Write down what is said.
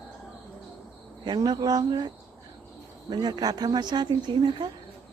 เสียงนกร้องด้วย บรรยากาศธรรมชาติจริงๆนะคะ